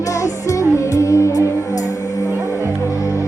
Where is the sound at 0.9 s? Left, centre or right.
Left.